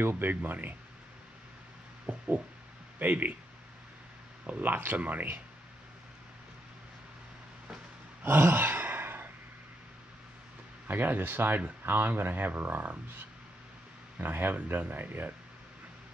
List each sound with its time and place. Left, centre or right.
0.0 s speech: right
2.0 s a sound: right
3.0 s speech: right
4.5 s speech: right
8.2 s sigh: right
10.9 s speech: right
14.2 s speech: right